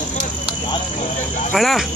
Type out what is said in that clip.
ಅಣ್ಣ.